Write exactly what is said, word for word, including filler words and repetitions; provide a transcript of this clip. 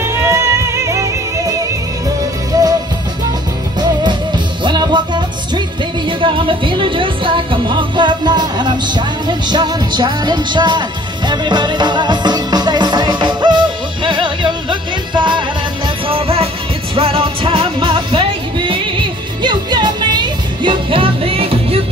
When I walk out the street, baby, you got me feeling just like I'm on cloud nine. I'm shining, shining, shining, shine. Everybody that I see, they say, ooh, girl, you're looking fine. And that's all right, it's right on time, my baby. You got me, you got me, you.